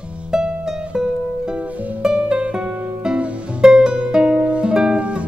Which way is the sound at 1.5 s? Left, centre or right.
Right.